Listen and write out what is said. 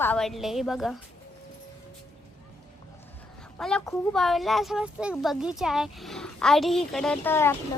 आवडले. बघा, मला खूप आवडलं. असं मस्त एक बगीचा आहे आणि इकडं तर आपलं.